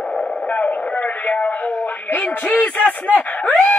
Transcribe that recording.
In Jesus' name.